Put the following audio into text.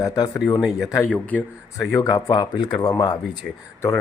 દાતાશ્રીઓને યથાયોગ્ય સહયોગ આપવા અપીલ કરવામાં આવી છે. ધોરણ.